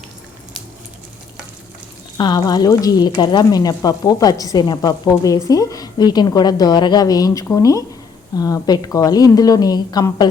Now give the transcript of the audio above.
ఆవాలు, జీలకర్ర, మినపప్పు, పచ్చిశనగపప్పు వేసి వీటిని కూడా దోరగా వేయించుకుని పెట్టుకోవాలి. ఇందులోని.